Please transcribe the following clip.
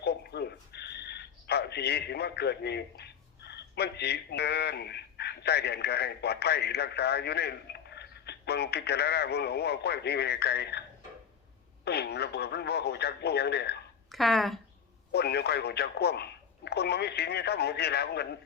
คมคือ พระศรีสิมาเกิดนี่ มันสิเดินชายแดนก็ให้ปลอดภัย รักษาอยู่ใน เบิ่งพิจารณาเบิ่งเอางัวควายหนีไปไกล มันระเบิดมันบ่ฮู้จักอิหยังเด้ ค่ะ คนยังค่อยฮู้จักความ คนบ่มีศีลมีธรรมจังซี่ล่ะ มันก็